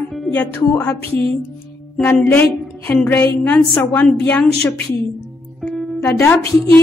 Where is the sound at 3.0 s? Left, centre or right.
Left.